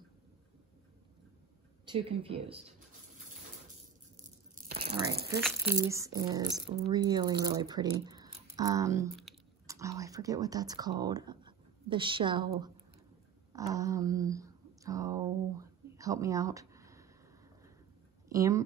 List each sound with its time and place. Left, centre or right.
1.9 s speech: centre
4.2 s tearing: right
5.3 s speech: centre
13.5 s a sound: centre
18.3 s speech: centre